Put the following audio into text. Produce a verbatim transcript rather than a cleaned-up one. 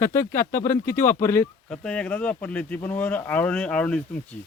खतं आतापर्यंत किती वापरलेत? खतं एकदाच वापरली, ती पण वर आळवणी आळवणी तुमची.